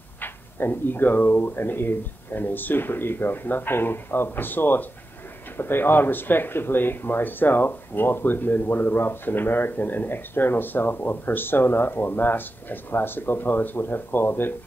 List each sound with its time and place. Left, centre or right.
0.2 s speech: left